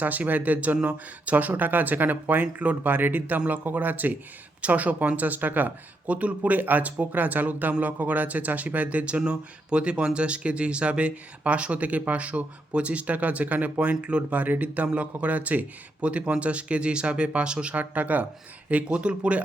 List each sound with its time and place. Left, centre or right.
0.0 s speech: right